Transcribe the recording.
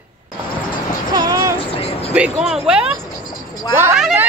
Been going well? Why?